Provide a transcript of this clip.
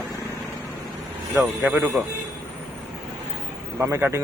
যাও, গ্যাপে ঢুকো, বামে কাটিং।